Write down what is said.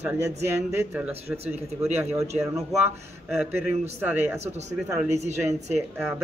Tra le aziende, tra le associazioni di categoria che oggi erano qua, per illustrare al sottosegretario le esigenze a